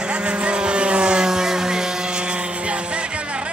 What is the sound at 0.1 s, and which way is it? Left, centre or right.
Vehicle, right.